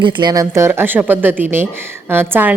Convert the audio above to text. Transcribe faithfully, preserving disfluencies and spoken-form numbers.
घेतल्यानंतर अशा पद्धतीने चाळणी.